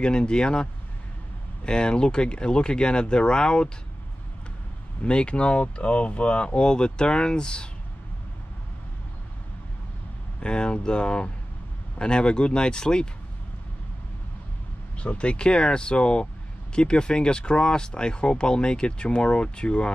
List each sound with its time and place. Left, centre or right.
0.0 s speech: left
5.0 s speech: left
10.4 s speech: left
15.0 s speech: left